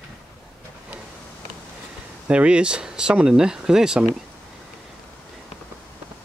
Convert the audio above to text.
There he is. Someone in there. I can hear something.